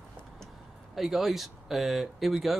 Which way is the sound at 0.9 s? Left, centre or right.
Centre.